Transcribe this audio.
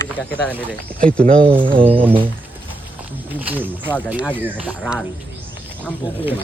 Didi kakitaan, didi. Ay, ito na, oo, amo. Ang problema, so aga ni agi nga sa taran. Ang problema,